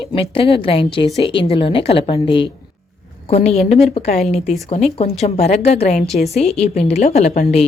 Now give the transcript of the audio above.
మెత్తగా గ్రైండ్ చేసి ఇందులోనే కలపండి. కొన్ని ఎండుమిరపకాయల్ని తీసుకొని కొంచెం బరగ్గా గ్రైండ్ చేసి ఈ పిండిలో కలపండి.